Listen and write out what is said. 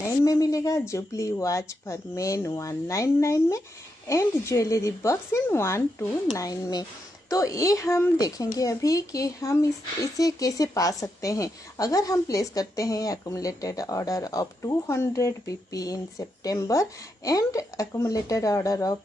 में मिलेगा, jubilee watch for main 199 में and jewellery box in 129 में। तो ये हम देखेंगे अभी कि हम इसे कैसे पा सकते हैं। अगर हम प्लेस करते हैं accumulated order of 200 BP in September and accumulated order of